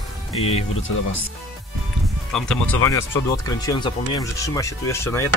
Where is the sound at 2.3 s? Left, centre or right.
Centre.